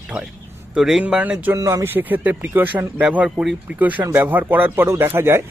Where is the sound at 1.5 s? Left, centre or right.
Right.